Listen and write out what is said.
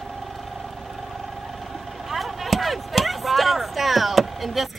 I don't know how I'm supposed to ride in style in this.